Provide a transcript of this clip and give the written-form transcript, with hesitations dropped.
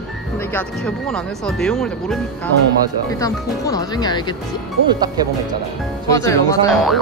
근데 이게 아직 개봉을 안 해서 내용을 잘 모르니까. 어, 맞아. 일단 보고 나중에 알겠지? 오늘 딱 개봉했잖아요. 저희 지금 영상 맞아요.